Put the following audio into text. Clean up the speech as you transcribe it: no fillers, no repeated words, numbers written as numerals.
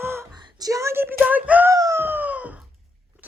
Cihangir bir daha.